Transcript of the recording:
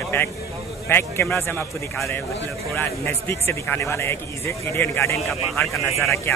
Back camera से हम आपको दिखा रहे हैं, मतलब थोड़ा नज़दीक से दिखाने वाला है कि ईडन गार्डन का बाहर का नज़ारा क्या।